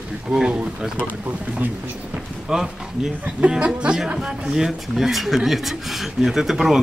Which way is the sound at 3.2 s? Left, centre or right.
Right.